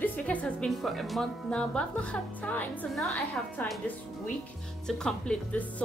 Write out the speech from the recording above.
This request has been for a month now, but I've not had time. So now I have time this week to complete this.